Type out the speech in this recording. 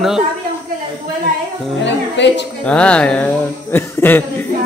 No. Aunque les duela a ellos. Era un pecho. Ah, ya.